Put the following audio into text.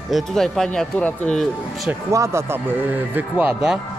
Tutaj pani akurat przekłada, tam wykłada.